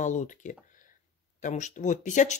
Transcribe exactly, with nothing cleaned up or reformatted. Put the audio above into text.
Малутки. Потому что вот пятьдесят четыре.